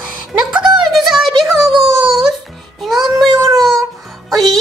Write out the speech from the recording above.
Ne kadar güzel bir havuz. İnanmıyorum. Ay.